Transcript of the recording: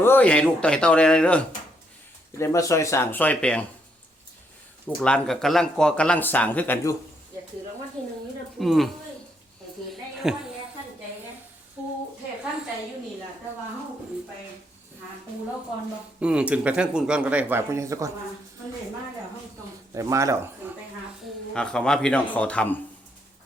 เอ้ยให้ลูกไต่เต้าได้เลยเด้อได้มาซอยสร้างซอยแปลง ลูกหลานก็กำลังก่อกำลังสร้างคือกันอยู่ อย่าถือรางวัลที่หนึ่งนี่นะ อืม ให้ถือได้รางวัลแน่ท่านใจแน่ ปูเทพท่านใจอยู่นี่ล่ะแต่ว่าเฮาขึ้นไปหาปูแล้วก่อนบ่ อืมขึ้นไปเทิงคุณก่อนก็ได้ไหว้ผู้ใหญ่ซะก่อน ว่ามันได้มาแล้วเฮาต้อง ได้มาแล้ว ขึ้นไปหาปู หาเข้ามาพี่น้องเขาทำ